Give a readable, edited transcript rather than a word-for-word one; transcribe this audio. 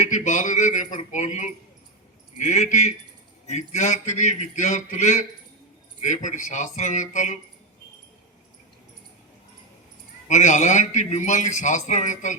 నేటి బాలరే రేపటి పౌరులు, నేటి విద్యార్థిని విద్యార్థులే రేపటి శాస్త్రవేత్తలు. మరి అలాంటి మిమ్మల్ని శాస్త్రవేత్తలు.